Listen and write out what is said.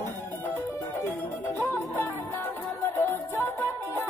होता ना हमरो जवनिया।